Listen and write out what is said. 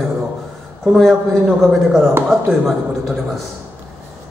けど、この薬品のおかげでからあっという間にこれ取れます。